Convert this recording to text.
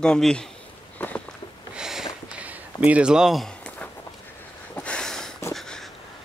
Gonna be this long.